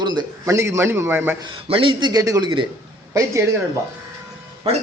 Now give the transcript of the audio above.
கூர்ந்து மன்னித்து கேட்டுக்கொள்கிறேன். பயிற்சி எடுங்க நண்பா. படுக்க.